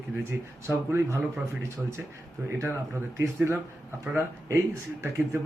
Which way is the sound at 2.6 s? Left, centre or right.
Right.